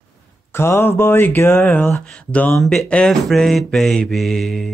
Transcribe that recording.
Cowboy girl, don't be afraid baby.